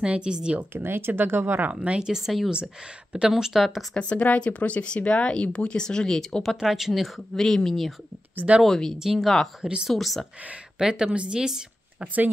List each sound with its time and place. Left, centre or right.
0.0 s speech: centre
0.7 s speech: right
2.0 s a woman's voice: centre
3.1 s a woman's voice: centre
3.9 s speech: left
6.5 s speech: centre
8.9 s speech: centre
9.6 s a woman's voice: centre
9.8 s speech: centre
10.8 s a woman's voice: centre
12.0 s speech: right